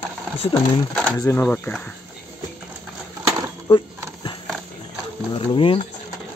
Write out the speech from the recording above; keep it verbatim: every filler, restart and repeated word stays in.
Este también es de nueva caja. Uy. Acomodarlo bien.